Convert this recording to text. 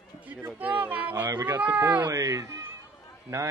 Keep your ball out. All right, we got the boys. 9.